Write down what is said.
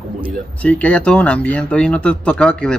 Comunidad. Sí, que haya todo un ambiente. Oye, ¿no te tocaba que de